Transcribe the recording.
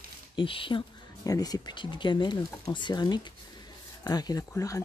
et chiens. Regardez ces petites gamelles en céramique. Alors, la couleur un